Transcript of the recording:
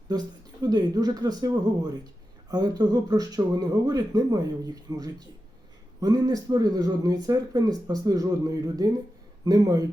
Достатньо людей дуже красиво говорять, але того, про що вони говорять, немає в їхньому житті. Вони не створили жодної церкви, не спасли жодної людини, не мають.